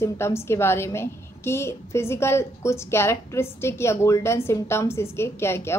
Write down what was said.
Symptoms के बारे में कि फिजिकल कुछ कैरेक्टरिस्टिक या गोल्डन सिम्टम्स इसके क्या क्या।